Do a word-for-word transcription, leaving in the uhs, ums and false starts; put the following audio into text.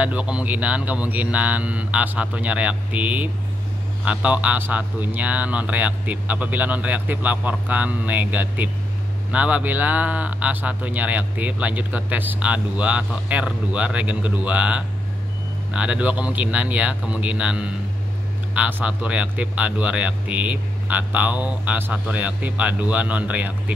Ada dua kemungkinan, kemungkinan A satunya reaktif atau A satunya non reaktif. Apabila non reaktif, laporkan negatif. Nah, apabila A satunya reaktif, lanjut ke tes A dua atau R dua, reagen kedua. Nah, ada dua kemungkinan ya, kemungkinan A satu reaktif, A dua reaktif, atau A satu reaktif, A dua non reaktif.